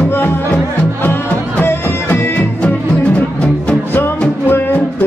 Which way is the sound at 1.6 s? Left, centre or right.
Left.